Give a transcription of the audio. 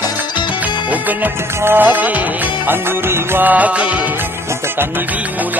ඔබ නැති කාගේ අඳුරුයි වාගේ හිත තනි වී.